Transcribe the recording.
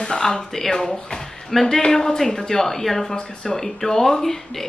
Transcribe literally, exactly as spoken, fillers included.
Allt i år. Men det jag har tänkt att jag i alla fall ska så idag, det